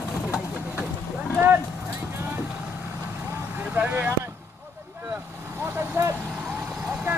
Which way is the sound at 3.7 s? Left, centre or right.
Centre.